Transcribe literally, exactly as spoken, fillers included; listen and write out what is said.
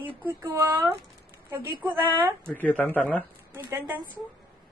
要 good 嘅喎，有幾 good 啊？你叫等等啦。你等等先。